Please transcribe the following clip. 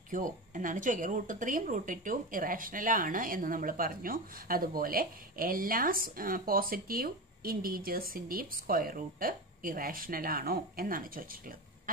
എന്നാണ് ചോദിക്കുക. റൂട്ട് ത്രീയും റൂട്ട് ടുവും ഇറാഷണൽ ആണ് എന്ന് നമ്മൾ പറഞ്ഞു. അതുപോലെ എല്ലാ പോസിറ്റീവ് ഇൻറ്റീജേഴ്സിന്റെയും square root irrational ആണോ എന്നാണ് ചോദിച്ചിട്ടുള്ളത്.